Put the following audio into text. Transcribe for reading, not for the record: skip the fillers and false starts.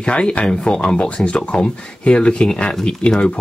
UK and for unboxings.com, here looking at the